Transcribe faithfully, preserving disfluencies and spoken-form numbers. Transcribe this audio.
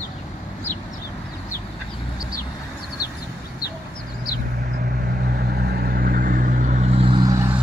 (no speech)